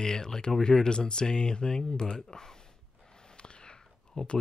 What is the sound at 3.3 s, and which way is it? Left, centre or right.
Whispering, left.